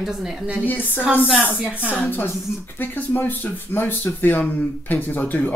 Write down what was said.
doesn't it? And then it comes out of your hands. Sometimes, because most of the paintings I do